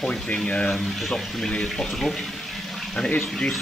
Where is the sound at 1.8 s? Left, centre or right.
Centre.